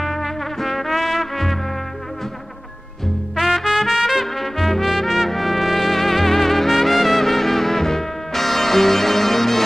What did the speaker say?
(no speech)